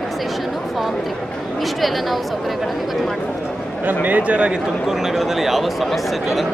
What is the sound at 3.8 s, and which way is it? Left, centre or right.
Speech, right.